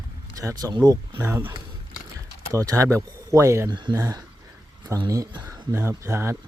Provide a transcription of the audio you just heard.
ชาร์จ2ลูกนะครับ ต่อชาร์จแบบไขว้กันนะ ฝั่งนี้นะครับชาร์จ